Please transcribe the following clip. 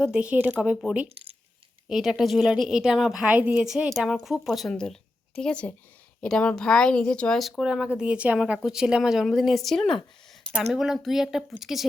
দেখি এটা কবে পরি। এইটা একটা জুয়েলারি, এটা আমার ভাই দিয়েছে, এটা আমার খুব পছন্দের, ঠিক আছে। এটা আমার ভাই নিজে চয়েস করে আমাকে দিয়েছে। আমার কাকুর ছেলে আমার জন্মদিনে এসেছিলো না, তা আমি বললাম তুই একটা পুচকে ছেলে।